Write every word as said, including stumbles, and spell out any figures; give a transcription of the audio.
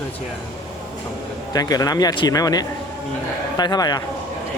ช่วยเชียร์ขอบคุณครับ แจ้งเกิดแล้วนะมีอัดฉีดไหมวันนี้ มีครับ ได้เท่าไหร่อ่ะ